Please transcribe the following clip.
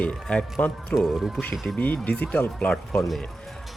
একমাত্র রূপসী TV digital প্ল্যাটফর্মে।